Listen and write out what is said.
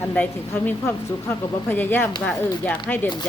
อันใดที่เขามีความสุขเขาก็บ่พยายามว่าอยากให้เด่น